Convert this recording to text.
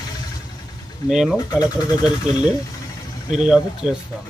నేను కలెక్టర్ దగ్గరికి వెళ్ళి ఫిర్యాదు చేస్తాను.